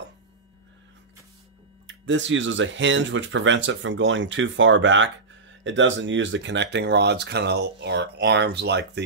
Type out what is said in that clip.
This uses a hinge which prevents it from going too far back. It doesn't use the connecting rods kind of or arms like the